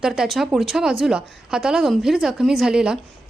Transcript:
तर त्याच्या पुढच्या बाजूला हाताला गंभीर जखमी झालेला.